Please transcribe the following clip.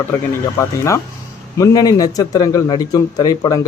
நீங்கள் பார்த்தீங்கன்னா முன்னணி நட்சத்திரங்கள் நடிக்கும் திரைப்படங்கள்.